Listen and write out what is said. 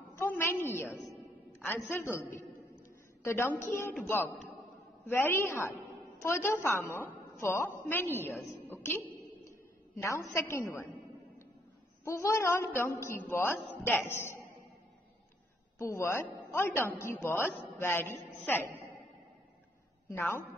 for many years. Answer will be, the donkey had worked very hard for the farmer for many years. Okay. Now second one. Poor old donkey was dash. Poor old donkey was very sad. Now